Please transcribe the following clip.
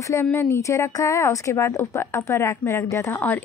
Flame में नीचे रखा है और उसके बाद ऊपर अपर रैक में रख दिया था। और।